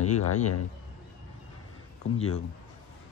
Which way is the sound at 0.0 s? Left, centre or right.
Left.